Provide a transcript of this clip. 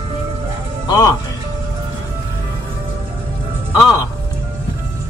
Oh. Oh.